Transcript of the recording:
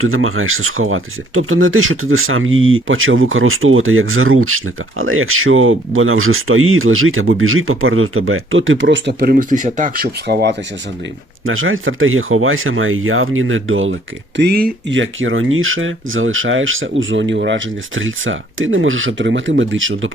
Ти намагаєшся сховатися. Тобто не те, що ти сам її почав використовувати як заручника, але якщо вона вже стоїть, лежить або біжить попереду тебе, то ти просто перемістися так, щоб сховатися за ним. На жаль, стратегія "ховайся" має явні недоліки. Ти, як і раніше, залишаєшся у зоні ураження стрільця. Ти не можеш отримати медичну допомогу.